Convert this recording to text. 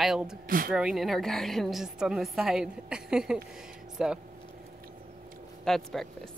Wild growing in our garden just on the side. So that's breakfast.